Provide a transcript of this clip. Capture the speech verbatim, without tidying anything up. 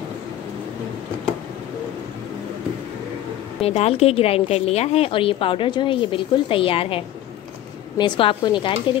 मैं डाल के ग्राइंड कर लिया है और ये पाउडर जो है ये बिल्कुल तैयार है। मैं इसको आपको निकाल के।